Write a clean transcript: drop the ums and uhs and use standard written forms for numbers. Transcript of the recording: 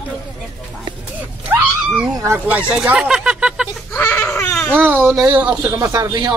Ar kwlai sa ya. O le ok se kama sar ni.